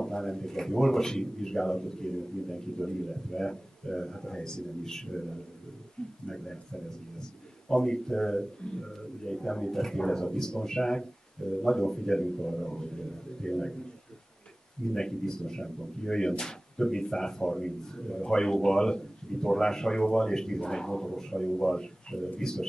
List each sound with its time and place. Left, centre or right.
0.0 s speech: centre
6.2 s speech: centre
7.6 s speech: centre
15.0 s speech: centre